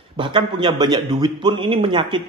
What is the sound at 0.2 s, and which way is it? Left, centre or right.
Mantra, centre.